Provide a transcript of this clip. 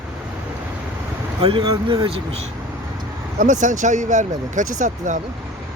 Aylık ardında verecekmiş. Ama sen çayı vermedin. Kaçı sattın abi?